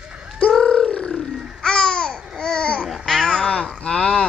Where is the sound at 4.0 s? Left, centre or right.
Centre.